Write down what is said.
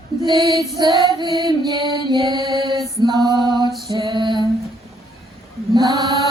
Dyć, że wy mnie nie znacie. Na